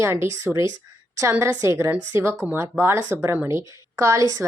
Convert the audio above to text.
Aandi, Suresh, Chandrasekaran, Sivakumar, Balasubramani, Kaleeswaran.